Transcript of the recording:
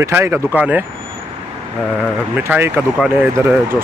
मिठाई का दुकान है, मिठाई का दुकान है इधर जो।